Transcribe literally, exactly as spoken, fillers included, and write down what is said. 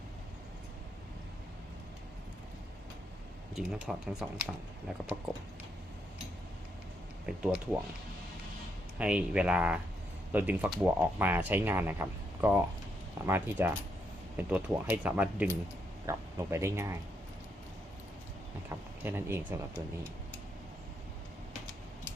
จริงต้องถอดทั้งสองฝั่งแล้วก็ประกบ เป็นตัวถ่วง ให้เวลาเราดึงฝักบัวออกมาใช้งานนะครับ ก็สามารถที่จะเป็นตัวถ่วงให้สามารถดึงกลับลงไปได้ง่าย นะครับ แค่นั้นเองสำหรับตัวนี้